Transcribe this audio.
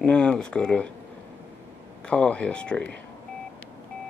Now let's go to call history.